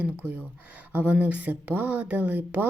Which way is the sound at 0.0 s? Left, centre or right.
Right.